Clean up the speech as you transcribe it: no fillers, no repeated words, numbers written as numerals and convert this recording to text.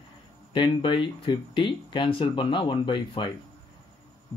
10 by 50 cancel பண்ணால் 1 by 5.